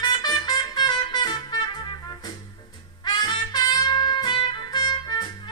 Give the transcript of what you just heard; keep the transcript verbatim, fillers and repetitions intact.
(no speech)